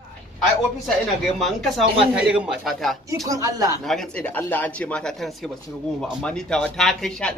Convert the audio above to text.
Ai ofisa, ina ga yamma in ka samu mata irin matata. Ikon Allah. Na rantse da Allah, an ce mata tara suke ba su 10 ba, amma ni tawa ta kai 11.